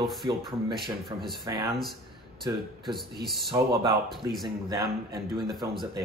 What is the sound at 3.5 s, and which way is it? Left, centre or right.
Speech, centre.